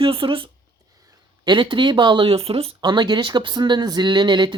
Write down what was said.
Elektriği bağlıyorsunuz. Ana giriş kapısından zillerini elektrik.